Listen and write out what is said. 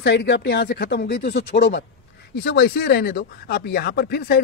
Side graft यहाँ से खत्म हो गई तो इसे छोड़ो मत, इसे वैसे ही रहने दो। आप यहाँ पर फिर साइड।